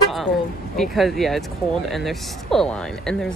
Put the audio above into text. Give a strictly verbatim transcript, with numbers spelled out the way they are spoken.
Um, It's cold. Oh. because, yeah, it's cold and there's still a line and there's